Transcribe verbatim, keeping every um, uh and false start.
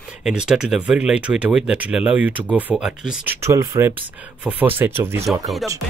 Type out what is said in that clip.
And you start with a very lightweight weight that will allow you to go for at least twelve reps for four sets of this workout.